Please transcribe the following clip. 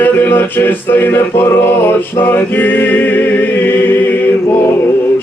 Єдина чиста і непорочна Діво.